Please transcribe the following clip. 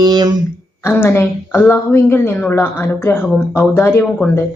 അങ്ങനെ അല്ലാഹുവിങ്കൽ നിന്നുള്ള അനുഗ്രഹവും ഔദാര്യവും കൊണ്ട്.